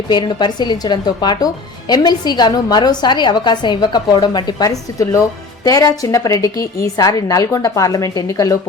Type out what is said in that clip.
పేరును పరిశీలించడంతో పాటు ఎమ్మెల్సీగాను మరోసారి అవకాశం ఇవ్వకపోవడం వంటి పరిస్థితుల్లో తేరా చిన్నపరెడ్డికి ఈసారి నల్గొండ పార్లమెంట్ ఎన్నికల్లో